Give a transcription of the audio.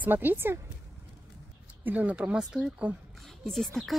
Смотрите. Иду на промостойку. И здесь такая